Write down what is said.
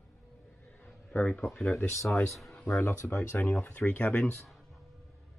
Very popular at this size, where a lot of boats only offer 3 cabins.